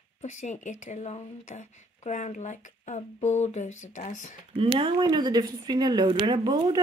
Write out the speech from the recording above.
Pushing it along the ground like a bulldozer does. Now I know the difference between a loader and a bulldozer.